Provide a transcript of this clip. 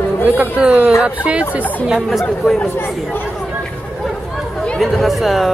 Вы как-то общаетесь с ним? Так, ми спілкуємося всі. Він до нас.